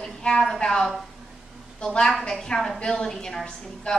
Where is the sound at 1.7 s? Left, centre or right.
Centre.